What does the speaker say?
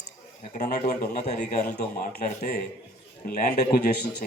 అక్కడ ఉన్నటువంటి ఉన్నత అధికారులతో మాట్లాడితే ల్యాండ్ అక్విజిషన్.